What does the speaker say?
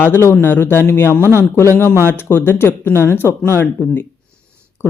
బాధలో ఉన్నారు, దాన్ని మీ అమ్మను అనుకూలంగా మార్చుకోవద్దని చెప్తున్నానని స్వప్న అంటుంది.